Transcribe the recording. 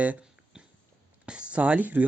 Salih.